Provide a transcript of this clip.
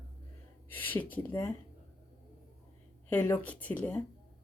Şu şekilde Hello Kitty'li.